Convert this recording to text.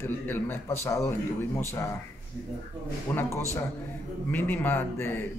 El mes pasado estuvimos a una cosa mínima de